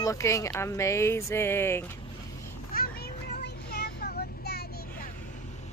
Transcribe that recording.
Looking amazing. Mom, be really careful with Daddy.